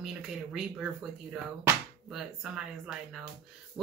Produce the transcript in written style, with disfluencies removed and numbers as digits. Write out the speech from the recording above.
Communicate a rebirth with you though, but somebody is like, no.